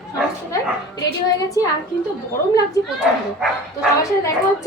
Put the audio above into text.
সমস্তটাই রেডি হয়ে গেছি। আর কিন্তু গরম লাগছে প্রচণ্ড। তো সবার সাথে দেখা হচ্ছে।